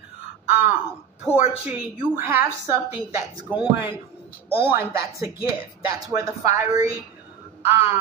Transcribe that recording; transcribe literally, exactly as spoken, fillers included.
um, poetry. You have something that's going on that's a gift. That's where the fiery um,